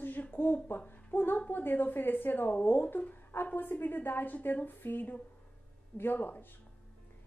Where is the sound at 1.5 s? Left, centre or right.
Left.